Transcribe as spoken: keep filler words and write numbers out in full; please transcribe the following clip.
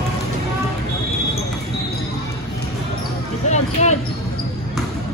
Come on, Jack.